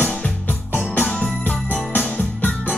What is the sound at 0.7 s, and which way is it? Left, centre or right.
Music, left.